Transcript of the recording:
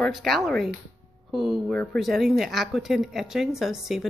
Works Gallery, who were presenting the aquatint etchings of Stephen